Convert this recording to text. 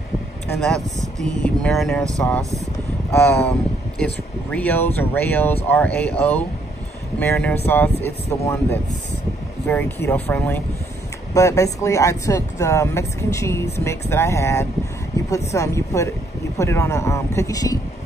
And that's the marinara sauce. It's Rio's or Rao's, R-A-O marinara sauce. It's the one that's very keto friendly. But basically, I took the Mexican cheese mix that I had. You put it on a cookie sheet.